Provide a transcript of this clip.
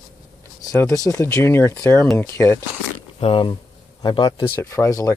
So this is the Junior Theremin kit. I bought this at Fry's.